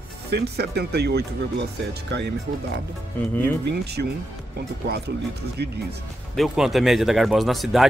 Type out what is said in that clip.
178,7 km rodado e 21,4 litros de diesel. Deu quanto a média da Garbosa na cidade?